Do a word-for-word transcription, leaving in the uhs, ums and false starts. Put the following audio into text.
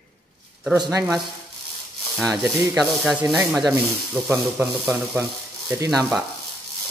Terus naik, Mas. Nah, jadi kalau kasih naik macam ini, lubang, lubang, lubang, lubang. Jadi nampak.